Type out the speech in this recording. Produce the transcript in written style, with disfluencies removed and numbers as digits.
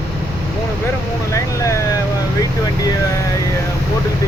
3 பேர் 3 லைனில் வெயிட் வண்டியை போட்டுக்கிட்டு.